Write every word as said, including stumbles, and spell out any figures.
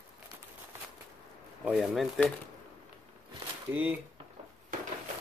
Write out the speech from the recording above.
Obviamente. Y.